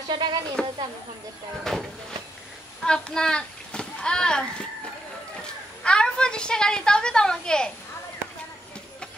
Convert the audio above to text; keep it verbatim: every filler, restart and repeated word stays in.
একশো টাকা নিয়ে তো আমি পঞ্চাশ টাকা আপনার আরো পঁচিশ টাকা দিতে হবে তো আমাকে।